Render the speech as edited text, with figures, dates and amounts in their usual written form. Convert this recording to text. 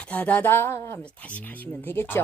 다다다 하면서 다시 가시면 되겠죠.